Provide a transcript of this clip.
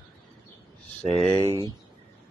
Sei.